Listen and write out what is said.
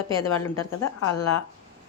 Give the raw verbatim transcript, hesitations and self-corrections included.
పేదవాళ్ళు ఉంటారు కదా, అలా.